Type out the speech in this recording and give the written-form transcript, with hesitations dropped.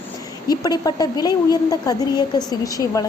இப்படிப்பட்ட விலை உயர்ந்த கதிரியக்க சிகிச்சை வழங்க.